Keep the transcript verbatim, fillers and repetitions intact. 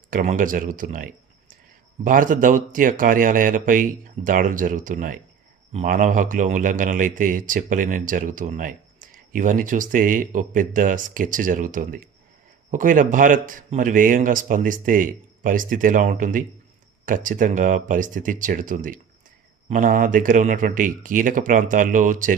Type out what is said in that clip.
క్రమంగా జరుగుతున్నాయి. భారత దౌత్య కార్యాలయాలపై దాడులు జరుగుతున్నాయి. మానవ హక్కుల ఉల్లంఘనలు అయితే చెప్పలేని జరుగుతూ ఉన్నాయి. ఇవన్నీ చూస్తే ఓ పెద్ద స్కెచ్ జరుగుతుంది. ఒకవేళ భారత్ మరి వేగంగా స్పందిస్తే పరిస్థితి ఎలా ఉంటుంది? ఖచ్చితంగా పరిస్థితి చెడుతుంది. మన దగ్గర ఉన్నటువంటి కీలక ప్రాంతాల్లో.